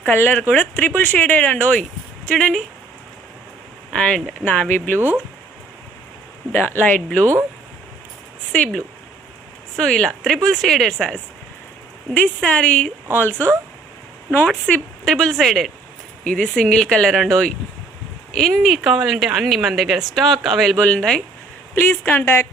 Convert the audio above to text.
Colour కూడా triple shaded అండి ఓయ్, చూడండి. And navy blue, light blue, sea blue. So ఇలా triple shaded sarees. This saree also not triple shaded, ఇది single colour అండి ఓయ్. ఎన్ని కావాలంటే అన్ని మన దగ్గర స్టాక్ అవైలబుల్ ఉన్నాయి. Please contact.